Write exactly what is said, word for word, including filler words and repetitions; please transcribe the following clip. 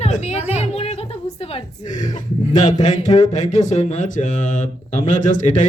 মেয়েদের মনের কথা বুঝতে পারছি। না, thank you, thank you so much. আমরা জাস্ট এটাই।